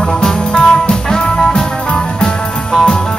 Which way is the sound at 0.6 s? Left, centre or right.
Centre.